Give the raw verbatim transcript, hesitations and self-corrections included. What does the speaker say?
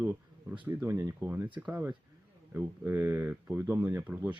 Розслідування нікого не цікавить. Е, Повідомлення про злочин.